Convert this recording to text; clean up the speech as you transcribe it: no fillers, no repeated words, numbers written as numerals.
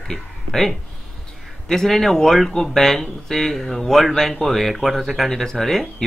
है। त्यसरी नै वर्ल्डको ब्याङ्क चाहिँ, वर्ल्ड ब्याङ्कको हेडक्वार्टर चाहिँ कहाँनिर छ अरे?